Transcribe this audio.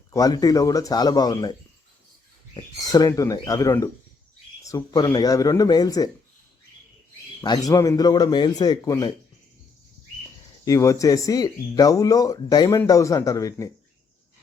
క్వాలిటీలో కూడా చాలా బాగున్నాయి, ఎక్సలెంట్ ఉన్నాయి. అవి రెండు సూపర్ ఉన్నాయి కదా. అవి రెండు మేల్సే. మ్యాక్సిమం ఇందులో కూడా మేల్సే ఎక్కువ ఉన్నాయి. ఇవి వచ్చేసి డవ్లో డైమండ్ డవ్స్ అంటారు వీటిని.